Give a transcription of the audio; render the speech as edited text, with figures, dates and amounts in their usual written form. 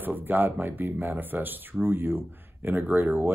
Of God might be manifest through you in a greater way.